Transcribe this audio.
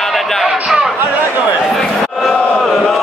They're down. How's that going?